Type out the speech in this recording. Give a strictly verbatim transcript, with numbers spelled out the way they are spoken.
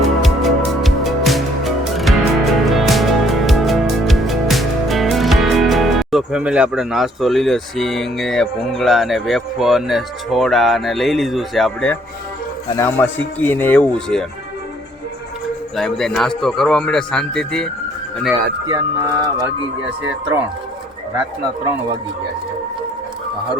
તો ફેમિલી, આપણે નાસ્તો લઈ લો, સિંગ ને ભૂંગળા ને વેફર ને છોડા ને લઈ લીધું છે આપણે. અને આમાં સિક્કી ને એવું છે. તો એ બધા નાસ્તો કરવા મળે શાંતિથી. અને અત્યારના વાગી ગયા છે ત્રણ, રાતના ત્રણ વાગી ગયા છે. તો સારું.